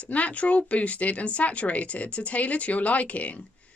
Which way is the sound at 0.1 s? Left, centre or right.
Left.